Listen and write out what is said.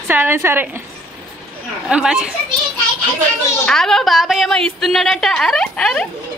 సరే సరే, ఆగో బాబాయ్ ఏమో ఇస్తున్నాడట. అరే అరే.